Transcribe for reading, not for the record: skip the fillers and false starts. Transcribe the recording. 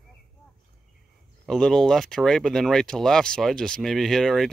A little left to right, but then right to left. So I just maybe hit it right